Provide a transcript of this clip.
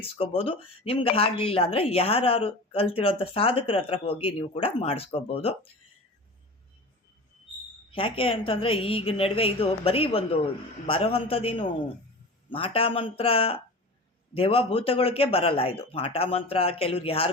ತೀರಿಸ್ಕೋಬೋದು. ನಿಮ್ಗೆ ಆಗಲಿಲ್ಲ ಅಂದರೆ ಯಾರು ಕಲ್ತಿರೋಂಥ ಸಾಧಕರ ಹತ್ರ ಹೋಗಿ ನೀವು ಕೂಡ ಮಾಡಿಸ್ಕೋಬೋದು. ಯಾಕೆ ಅಂತಂದರೆ ಈಗ ನಡುವೆ ಇದು ಬರೀ ಒಂದು ಬರೋವಂಥದ್ದೇನು ಮಾಟ ಮಂತ್ರ ದೇವಭೂತಗಳಿಗೆ ಬರಲ್ಲ. ಇದು ಮಾಟ ಮಂತ್ರ ಕೆಲವ್ರಿಗೆ ಯಾರು.